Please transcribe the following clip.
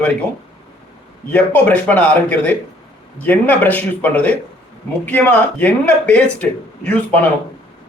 வரைக்கும் எப்போ பிரஷ் பண்ண ஆரம்பிக்கிறது, என்ன பிரஷ் யூஸ் பண்றது, முக்கியமா என்ன பேஸ்ட் யூஸ் பண்ணணும்.